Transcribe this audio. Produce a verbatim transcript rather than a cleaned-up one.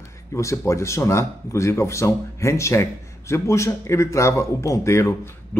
Que você pode acionar, inclusive com a função handshake. Você puxa, ele trava o ponteiro do